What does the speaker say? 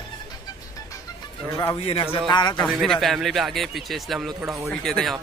बाबूजी ने अभी मेरी फैमिली भी आगे पीछे, इसलिए हम लोग थोड़ा होल्ड किए थे यहाँ।